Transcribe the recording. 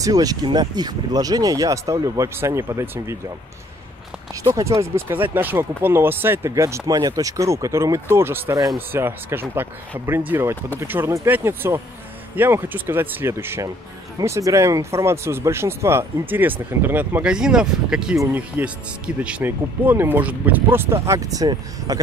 Ссылочки на их предложения я оставлю в описании под этим видео. Что хотелось бы сказать нашего купонного сайта gadgetmania.ru, который мы тоже стараемся, скажем так, брендировать под эту черную пятницу, я вам хочу сказать следующее. Мы собираем информацию с большинства интересных интернет-магазинов, какие у них есть скидочные купоны, может быть, просто акции, о